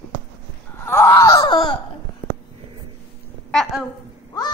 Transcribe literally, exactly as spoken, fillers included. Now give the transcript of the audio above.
Oh! Uh-oh.